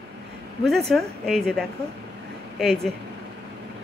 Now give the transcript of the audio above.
বুঝেছো? এই যে দেখো, এই যে।